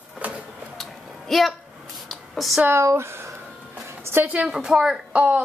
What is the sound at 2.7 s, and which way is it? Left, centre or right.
Speech, right.